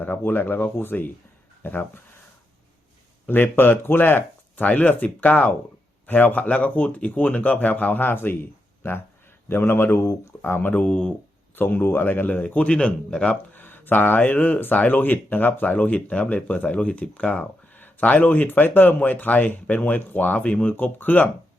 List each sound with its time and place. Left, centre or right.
0.0 s speech: left
3.2 s speech: left
4.6 s speech: left
10.7 s speech: left
11.5 s speech: left
12.5 s speech: left
13.5 s speech: left
15.7 s speech: left